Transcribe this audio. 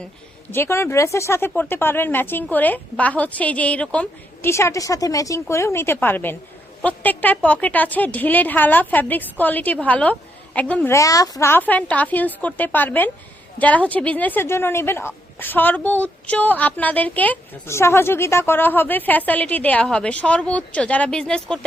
যে কোনো ড্রেসের সাথে পরতে পারবেন ম্যাচিং করে, বা হচ্ছে এই যে এইরকম টি শার্টের সাথে ম্যাচিং করেও নিতে পারবেন। প্রত্যেকটায় পকেট আছে, ঢিলে ঢালা, ফ্যাব্রিক্স কোয়ালিটি ভালো, একদম rough and tough use করতে পারবেন। যারা হচ্ছে বিজনেসের জন্য নেবেন, সর্বোচ্চ আপনাদেরকে সহযোগিতা করা হবে, ফ্যাসিলিটি দেওয়া হবে সর্বোচ্চ। যারা বিজনেস করতে।